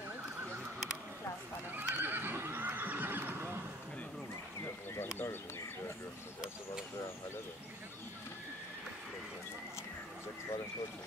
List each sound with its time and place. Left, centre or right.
1.8 s neigh: right
4.9 s bird: left